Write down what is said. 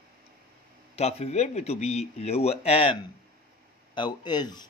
طب في verb to be اللي هو am أو is.